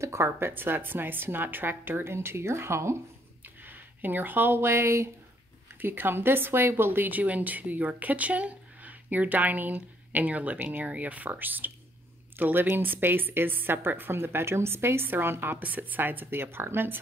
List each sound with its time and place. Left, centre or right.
0.0 s speech: right
0.5 s a woman's voice: right
3.4 s a woman's voice: right